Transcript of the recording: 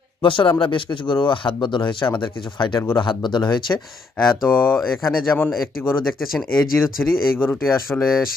বছর আমরা বেশ কিছু গরু হাত বদল হয়েছে, আমাদের কিছু ফাইটার গরু হাত বদল হয়েছে। তো এখানে যেমন একটি গরু দেখতেছেন A03, এই গরুটি আসলে।